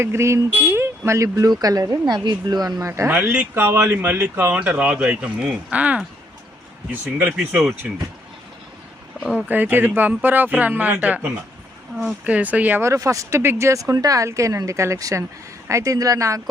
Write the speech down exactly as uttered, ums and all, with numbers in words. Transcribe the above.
Green కి మళ్ళీ blue colour, navy blue అన్నమాట. మళ్ళీ కావాలి, మళ్ళీ కావాలంటే రాదు ఐటము. ఆ, ఈ సింగిల్ పీసే వచ్చింది. ఓకే, అయితే ఇది బంపర్ ఆఫర్ అన్నమాట. చెప్తున్నా. ఓకే, సో ఎవరు ఫస్ట్ పిక్ చేసుకుంటే వాళ్ళకేనండి కలెక్షన్. అయితే ఇందులో నాకు.